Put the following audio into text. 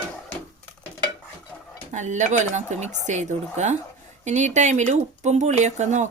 നല്ലപോലെ നമുക്ക് മിക്സ് ചെയ്ത് കൊടുക്കുക. ഇനി ഈ ടൈമിൽ ഉപ്പും പുളിയൊക്കെ.